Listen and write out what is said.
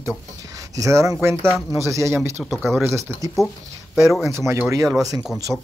Si se darán cuenta, no sé si hayan visto tocadores de este tipo, pero en su mayoría lo hacen con socket.